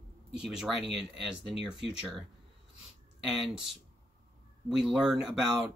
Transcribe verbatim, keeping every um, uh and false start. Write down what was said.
He was writing it as the near future. And we learn about